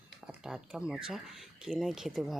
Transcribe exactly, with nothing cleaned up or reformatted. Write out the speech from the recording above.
আর টাটকা মোচা কে নয় খেতে ভালো।